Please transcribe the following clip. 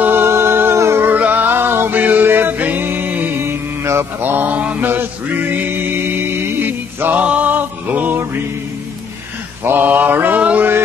I'll be living upon the streets of glory, far away.